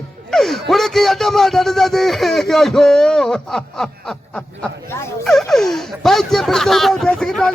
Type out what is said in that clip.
உனக்கு என்னமா நடந்தது? ஐயோ, பைத்தியம் பிடித்தது போல் பேசுகின்றான்.